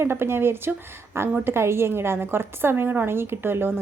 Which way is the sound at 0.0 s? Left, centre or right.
Right.